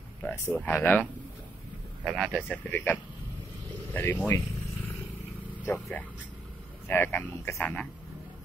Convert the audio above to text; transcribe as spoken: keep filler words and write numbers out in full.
Bakso halal karena ada sertifikat dari M U I Jogja. Saya akan ke sana.